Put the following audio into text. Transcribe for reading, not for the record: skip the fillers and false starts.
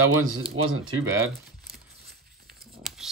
That wasn't too bad.